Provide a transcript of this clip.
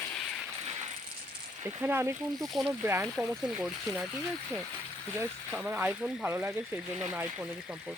এখানে আমি কিন্তু কোনো ব্র্যান্ড প্রমোশন করছি না, ঠিক আছে? জাস্ট আমার আইফোন ভালো লাগে, সেই জন্য আমি আইফোনের সম্পর্কে।